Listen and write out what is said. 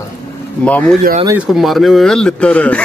मामू जो है ना, इसको मारने हुए हैं लित्तर।